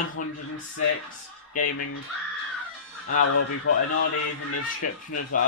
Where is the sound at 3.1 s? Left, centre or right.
Left.